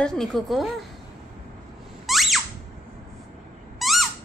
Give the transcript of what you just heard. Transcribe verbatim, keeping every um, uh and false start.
निको को।